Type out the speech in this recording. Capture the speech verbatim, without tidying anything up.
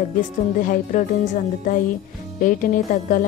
తగ్గిస్తుంది, high proteins అందుతాయి. వెయిట్ని తగ్గాల.